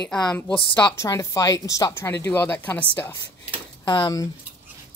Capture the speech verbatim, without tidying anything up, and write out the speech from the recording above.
Um, will stop trying to fight and stop trying to do all that kind of stuff. Um,